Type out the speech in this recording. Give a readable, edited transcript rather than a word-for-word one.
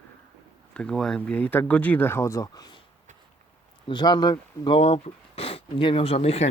Te gołębie. I tak godzinę chodzą. Żaden gołąb nie miał żadnej chemii.